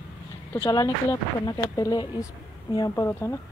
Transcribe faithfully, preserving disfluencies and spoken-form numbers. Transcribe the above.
तो चलाने के लिए आपको करना क्या है, पहले इस यहाँ पर होता है ना।